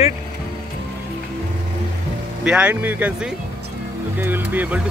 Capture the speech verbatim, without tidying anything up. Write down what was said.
Behind me you can see. Okay, you will be able to.